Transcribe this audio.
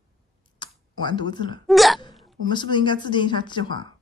完犊子了。我们是不是应该制定一下计划？